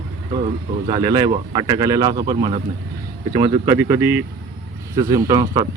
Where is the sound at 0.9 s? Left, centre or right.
Centre.